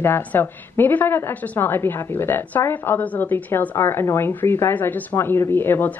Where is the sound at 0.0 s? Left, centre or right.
Left.